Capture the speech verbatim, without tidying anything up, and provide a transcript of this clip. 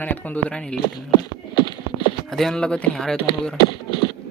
ಎತ್ಕೊಂಡು ಹೋದ್ರ ಇಲ್ಲಿ? ಅದೇ ಅನ್ಲಾಗತ್ತೀನಿ, ಯಾರು ಎತ್ಕೊಂಡು ಹೋದ್ರ?